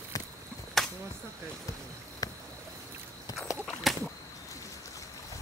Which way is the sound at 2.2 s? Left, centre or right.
Left.